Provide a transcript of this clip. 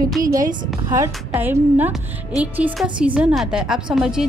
क्योंकि गाइस हर टाइम ना एक चीज़ का सीज़न आता है। आप समझिए।